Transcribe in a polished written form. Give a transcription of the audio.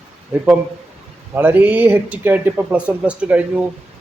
ഇപ്പം വളരെ ഹെക്റ്റിക്കായിട്ട് ഇപ്പം +1 +2 കഴിഞ്ഞു.